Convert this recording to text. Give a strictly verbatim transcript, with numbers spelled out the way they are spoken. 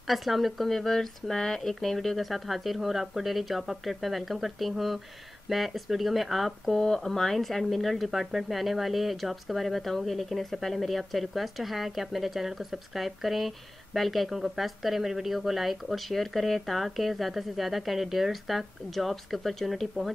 अस्सलाम वालेकुम व्यूअर्स, मैं एक नई वीडियो के साथ हाजिर हूँ और आपको daily job update में welcome करती हूँ। मैं इस वीडियो में आपको mines and mineral department में आने वाले जॉब्स के बारे में बताऊंगी, लेकिन इससे पहले मेरी आपसे रिक्वेस्ट है कि आप मेरे चैनल को सब्सक्राइब करें, बेल के आइकन को प्रेस करें, मेरे वीडियो को लाइक और शेयर करें ताकि ज़्यादा से ज़्यादा कैंडिडेट्स तक जॉब्स की अपॉर्चुनिटी पहुँच।